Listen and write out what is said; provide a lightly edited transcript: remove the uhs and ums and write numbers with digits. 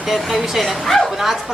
त्यात काही विषय नाही, पण आज.